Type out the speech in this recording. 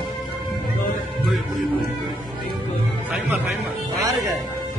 பாருங்க.